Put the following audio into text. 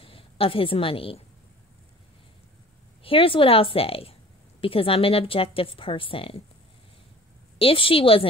of his money. Here's what I'll say, because I'm an objective person. If she wasn't